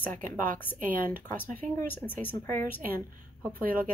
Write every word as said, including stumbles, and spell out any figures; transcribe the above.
Second box and cross my fingers and say some prayers, and hopefully it'll get.